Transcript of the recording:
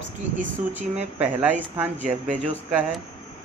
की इस सूची में पहला स्थान जेफ बेजोस का है।